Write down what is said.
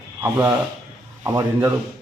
আমরা আমার রেঞ্জার।